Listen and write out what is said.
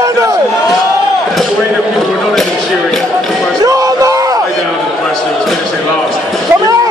The way that people were not even cheering. Rama! Down to the person who was finishing last. Kom igen!